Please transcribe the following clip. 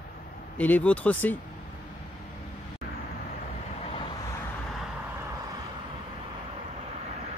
Et les vôtres aussi.